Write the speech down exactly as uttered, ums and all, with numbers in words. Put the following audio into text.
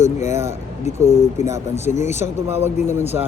Kaya di ko pinapansin. Yung isang tumawag din naman sa